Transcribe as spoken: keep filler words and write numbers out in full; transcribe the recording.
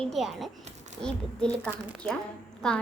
ആണ് ഈ ഇതിൽ കാണിക്കുക.